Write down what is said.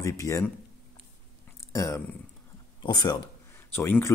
VPN offered. So including